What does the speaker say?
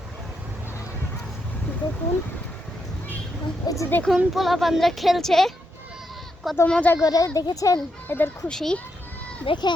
দেখুন, ওই যে দেখুন পোলাপানরা খেলছে কত মজা করে, দেখেছেন এদের খুশি দেখেন।